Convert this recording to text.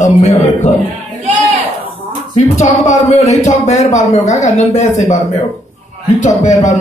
America. People talk about America. They talk bad about America. I got nothing bad to say about America. You talk bad about